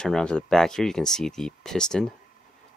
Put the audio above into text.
Turn around to the back here, you can see the piston.